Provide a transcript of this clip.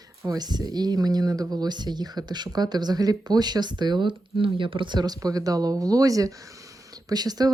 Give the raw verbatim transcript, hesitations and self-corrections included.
Ось, і мені не довелося їхати шукати. Взагалі пощастило. Ну, я про це розповідала у влозі. Пощастило.